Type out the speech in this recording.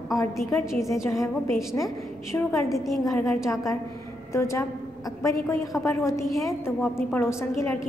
और दीगर चीज़ें जो हैं वो बेचना शुरू कर देती हैं घर घर जाकर। तो जब अकबरी को ये ख़बर होती है तो वो अपनी पड़ोसन की लड़की।